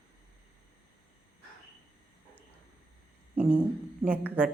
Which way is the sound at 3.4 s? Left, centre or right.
Centre.